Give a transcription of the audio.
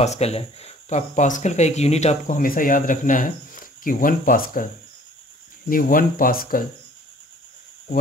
Pascal है। तो आप पास्कल का एक यूनिट आपको हमेशा याद रखना है कि 1 पास्कल यानी 1 पास्कल।